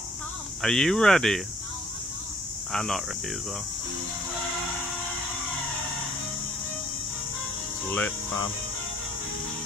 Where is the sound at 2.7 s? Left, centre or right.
Centre.